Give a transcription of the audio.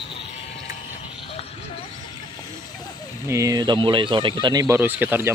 Ini udah mulai sore, kita nih baru sekitar jam